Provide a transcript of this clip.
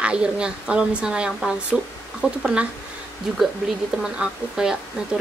Airnya. Kalau misalnya yang palsu, aku tuh pernah juga beli di teman aku kayak.